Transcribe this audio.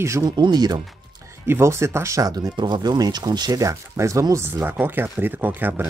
E uniram. E vão ser taxados, né? Provavelmente, quando chegar. Mas vamos lá. Qual que é a preta, qual que é a branca?